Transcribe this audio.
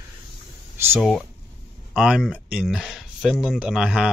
So I'm in Finland and I have